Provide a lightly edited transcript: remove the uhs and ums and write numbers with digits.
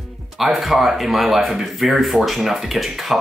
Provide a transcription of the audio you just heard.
I've caught in my life, I've been very fortunate enough to catch a couple.